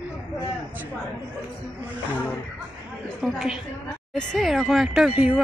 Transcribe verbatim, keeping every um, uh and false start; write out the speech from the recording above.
ওকে, এসে এরকম একটা ভিউ।